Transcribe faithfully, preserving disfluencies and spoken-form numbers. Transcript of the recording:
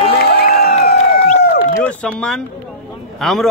यो सम्मान हाम्रो।